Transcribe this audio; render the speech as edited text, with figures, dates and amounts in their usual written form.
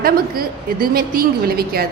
உடம்புக்கு எதுவுமே தீங்கு விளைவிக்காது.